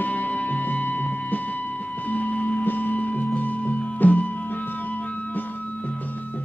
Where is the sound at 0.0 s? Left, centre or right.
Left.